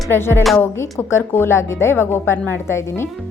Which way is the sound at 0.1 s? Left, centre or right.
Left.